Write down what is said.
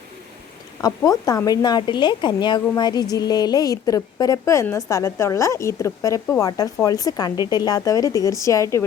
അപ്പോൾ തമിഴ്നാട്ടിലെ കന്യാകുമാരി ജില്ലയിലെ ഈ തൃപ്പരപ്പ് എന്ന സ്ഥലത്തുള്ള ഈ തൃപ്പരപ്പ് വാട്ടർഫോൾസ് കണ്ടിട്ടില്ലാത്തവർ തീർച്ചയായിട്ടും.